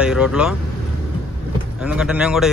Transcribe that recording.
ఈ రోడ్లో, ఎందుకంటే నేను కూడా.